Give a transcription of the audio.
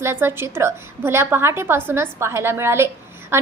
असल्याचं चित्र भल्या पहाटेपासूनच पाहायला मिळाले.